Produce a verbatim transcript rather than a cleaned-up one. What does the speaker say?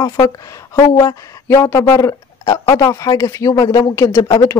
ضعفك هو يعتبر أضعف حاجة في يومك ده ممكن تبقى بتواجهه.